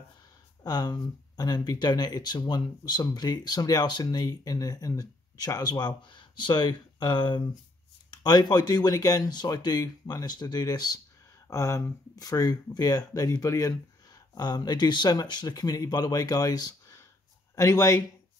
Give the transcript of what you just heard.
And then be donated to somebody else in the chat as well. So I hope I do win again. So I do manage to do this through via Lady Bullion. They do so much for the community, by the way, guys. Anyway,